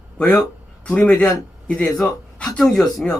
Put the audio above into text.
뭐예요? 부름에 대한 이 대해서 확정지었으며.